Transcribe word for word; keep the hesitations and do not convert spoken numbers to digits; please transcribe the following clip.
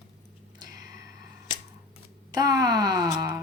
Так.